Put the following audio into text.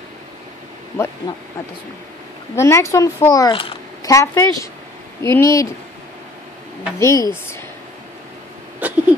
What? No, not this one. The next one for catfish, you need these.